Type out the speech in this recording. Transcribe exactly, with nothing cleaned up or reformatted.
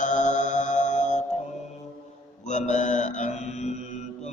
وما أنتم.